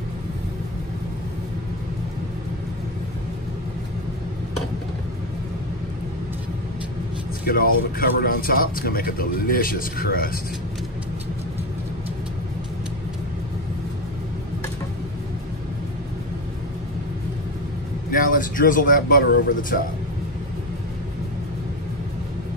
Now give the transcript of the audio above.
Let's get all of it covered on top. It's going to make a delicious crust. Now let's drizzle that butter over the top.